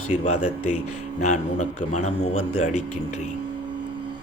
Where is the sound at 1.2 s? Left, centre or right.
Left.